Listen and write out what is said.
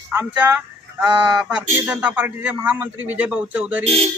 आमच्या भारतीय जनता पार्टीचे महामंत्री विजयभाऊ चौधरी.